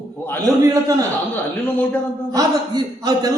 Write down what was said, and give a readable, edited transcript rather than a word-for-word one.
ಊರ್ನ ಹೇಳ್ತಾನ. ಅಂದ್ರೆ ಅಲ್ಲಿನೂ ಮೌಢ್ಯ ಅಂತ. ಆಗ ಅವತ್ತೆಲ್ಲ.